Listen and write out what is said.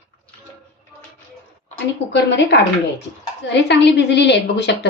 आणि कुकरमध्ये काढून घ्यायची. गरे चांगली भिजलेली आहेत, बघू शकता.